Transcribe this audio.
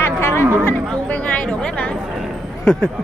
านทางนั้นเขาท่านจูงไปง่ายดอกได้ปะ